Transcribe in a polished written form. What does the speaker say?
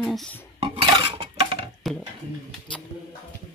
Yes.